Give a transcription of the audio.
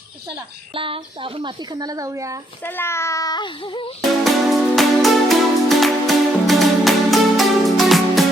तर चला चला, तर आपण माती खणाला जाऊया. चला.